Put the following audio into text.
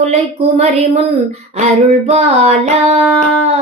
குமரி முன் அருள்பாலா.